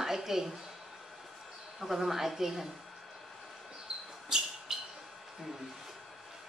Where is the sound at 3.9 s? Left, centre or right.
Right.